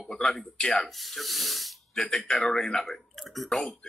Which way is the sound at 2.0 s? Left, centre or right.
Centre.